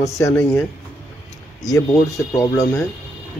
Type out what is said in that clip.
समस्या नहीं है, ये बोर्ड से प्रॉब्लम है।